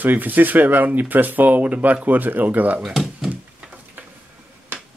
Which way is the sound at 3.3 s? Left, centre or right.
Right.